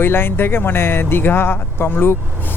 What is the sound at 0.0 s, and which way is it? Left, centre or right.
Speech, left.